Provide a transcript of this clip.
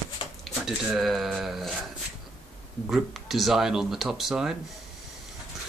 I did a grip design on the top side.